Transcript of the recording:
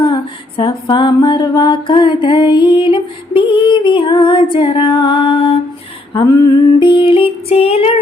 Safa Marwa കഥയിലും Beevi Hajara. അമ്പിളിച്ചേലുള്ള.